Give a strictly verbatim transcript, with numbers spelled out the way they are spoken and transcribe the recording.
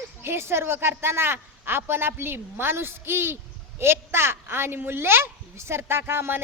हे सर्व करताना आपण आपली माणुसकी, एकता आणि मूल्ये विसरता कामा नये.